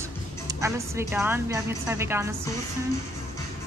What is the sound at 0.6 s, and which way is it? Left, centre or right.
A woman's voice, centre.